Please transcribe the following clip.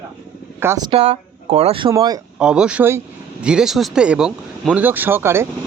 কাজটা করার সময় অবশ্যই ধীরে সুস্থে এবং মনোযোগ সহকারে।